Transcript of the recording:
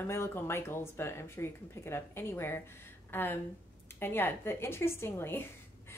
My local Michael's, but I'm sure you can pick it up anywhere. And yeah, interestingly,